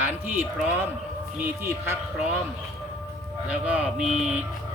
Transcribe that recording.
านที่พร้อม มีที่พักพร้อม แล้วก็มี